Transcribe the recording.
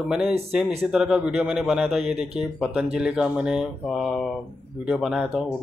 मैंने सेम इसी तरह का वीडियो मैंने बनाया था। ये देखिए पतंजलि का मैंने वीडियो बनाया था, वो।